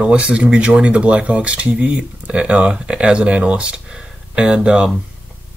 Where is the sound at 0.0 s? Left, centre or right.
Right.